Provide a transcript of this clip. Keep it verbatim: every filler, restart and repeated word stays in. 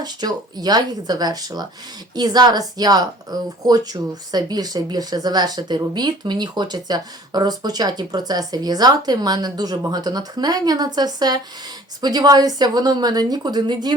Що я їх завершила. І зараз я хочу все більше і більше завершити робіт. Мені хочеться розпочаті процеси в'язати. У мене дуже багато натхнення на це все. Сподіваюся, воно в мене нікуди не дінеться.